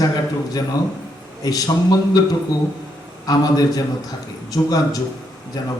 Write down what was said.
জায়গাটুকু যেন, এই সম্বন্ধটুকু আমাদের যেন থাকে, যোগাযোগ যেন।